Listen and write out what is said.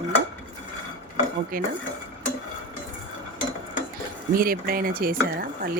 ఓకేనా? మీరు ఎప్పుడైనా చేశారా పల్లి?